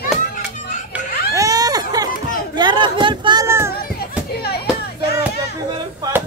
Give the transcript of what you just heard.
¡Ya rompió el palo! Se rompió primero el palo.